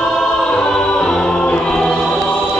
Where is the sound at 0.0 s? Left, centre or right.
Centre.